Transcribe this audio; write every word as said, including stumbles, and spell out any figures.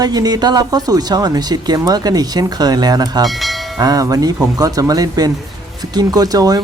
ยินดีต้อนรับเข้าสู่ช่องอนุชิตเกมเมอร์กันอีกเช่นเคยแล้วนะครับอ่าวันนี้ผมก็จะมาเล่นเป็น skin โกโจให้